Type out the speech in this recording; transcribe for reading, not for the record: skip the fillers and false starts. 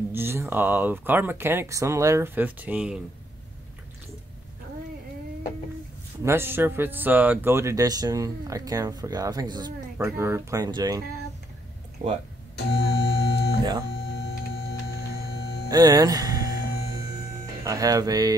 Of Car Mechanic Simulator 15. Not sure if it's gold edition. I can't forget. I think it's just regular plain Jane. What? Yeah. And I have a